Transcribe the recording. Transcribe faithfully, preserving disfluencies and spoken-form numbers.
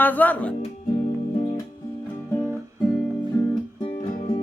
Var mı?